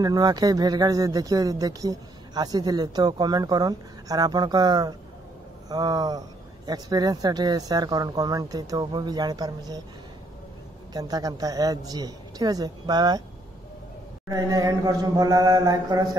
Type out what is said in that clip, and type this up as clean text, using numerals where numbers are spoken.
ନୂଆଖାଇ ଭେଟଘାଟ ଯଦି ଦେଖି ଆସିଥିଲେ ତ କମେଣ୍ଟ କରୁନ୍, ଆର୍ ଆପଣଙ୍କର ଏକ୍ସପିରିଏନ୍ସ ଟିକେ ସେୟାର କରୁନ୍ କମେଣ୍ଟ ଥି, ତ ମୁଇଁ ବି ଜାଣିପାରମି ଯେ କେନ୍ତା କେନ୍ତା ଏ ଯେ। ଠିକ୍ ଅଛେ, ବାଏ ବାଏ। ଏଇନେ ଏଣ୍ଡ କରୁଛୁଁ। ଭଲ୍ ଲାଗଲା ଲାଇକ୍ କର।